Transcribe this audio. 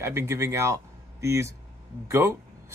I've been giving out these goat